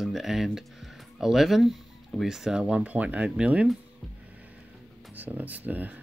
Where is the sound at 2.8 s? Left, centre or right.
Right.